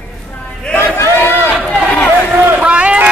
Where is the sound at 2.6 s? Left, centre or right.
Right.